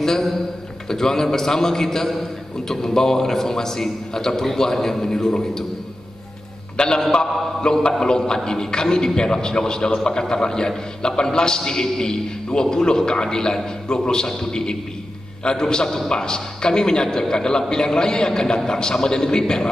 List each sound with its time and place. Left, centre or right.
0.8 s a man's voice: centre
7.0 s a man's voice: centre